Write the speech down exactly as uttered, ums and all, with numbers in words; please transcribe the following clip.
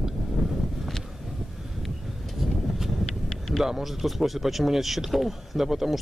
Да, может, кто спросит, почему нет щитков. Да потому